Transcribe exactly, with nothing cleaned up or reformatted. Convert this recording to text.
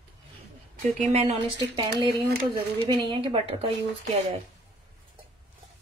क्योंकि मैं non stick pan ले रही हूँ तो ज़रूरी भी नहीं है कि बटर का यूज़ किया जाए।